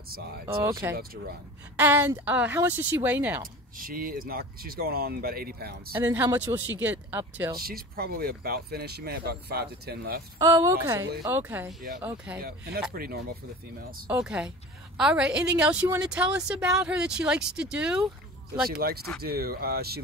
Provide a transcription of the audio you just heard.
Outside, so she loves to run. And how much does she weigh now? She is not. She's going on about 80 pounds. And then how much will she get up to? She's probably about finished. She may have about 5 to 10 left. Oh, okay. Possibly. Okay. Yep. Okay. Yep. And that's pretty normal for the females. Okay. All right. Anything else you want to tell us about her that she likes to do? That she likes to do. She